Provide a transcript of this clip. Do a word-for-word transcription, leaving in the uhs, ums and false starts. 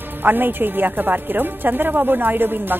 அண்மை செய்தியாக பார்க்கிறோம். சந்திரபாபு நாயுடுவின்.